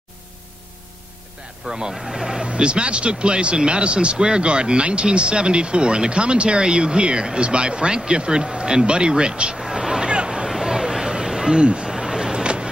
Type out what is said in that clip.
That for a moment. This match took place in Madison Square Garden, 1974, and the commentary you hear is by Frank Gifford and Buddy Rich.